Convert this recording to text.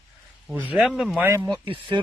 Уже ми маємо і сир.